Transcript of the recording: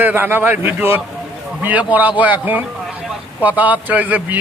রানা ভাই ভিডিও বিয়ে পড়াবো এখন। কথা হচ্ছে ওই যে বিয়ে।